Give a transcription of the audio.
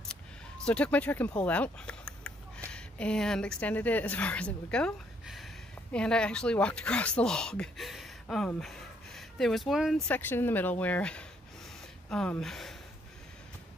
So I took my trekking pole out and extended it as far as it would go, and I actually walked across the log. There was one section in the middle where